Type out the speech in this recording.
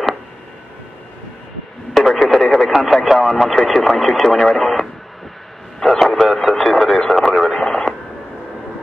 Speedbird 230 Heavy, contact tower on 132.22 when you're ready. Speedbird 230 is now fully ready.